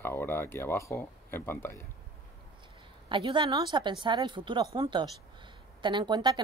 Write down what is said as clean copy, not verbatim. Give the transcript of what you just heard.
ahora aquí abajo en pantalla. Ayúdanos a pensar el futuro juntos. Ten en cuenta que